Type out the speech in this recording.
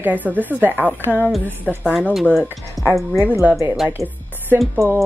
Guys, so this is the outcome. This is the final look. I really love it. Like, it's simple.